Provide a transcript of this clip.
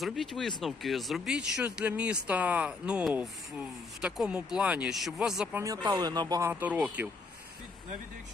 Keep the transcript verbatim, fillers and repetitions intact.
Зробіть висновки, зробіть щось для міста, ну, в, в такому плані, щоб вас запам'ятали на багато років. Навіть якщо.